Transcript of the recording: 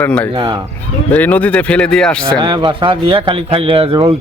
নাই? না। এই নদীতে ফেলে দিয়ে আসছেন? হ্যাঁ, বাসা দিয়ে খালি খাইলে।